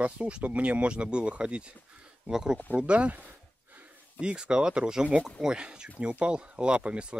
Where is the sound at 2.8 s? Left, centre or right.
Right.